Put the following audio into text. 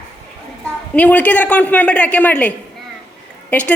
ನೀವು ಉಳ್ಕಿದ್ರೆ ಕೌಂಟ್ ಮಾಡಬೇಡ್ರಿ, ಆಕೆ ಮಾಡಲಿ. ಎಷ್ಟು?